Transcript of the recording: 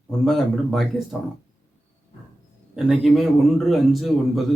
9ஆம் இடம் பாக்கியஸ்தானம். என்றைக்குமே 1, 5, 9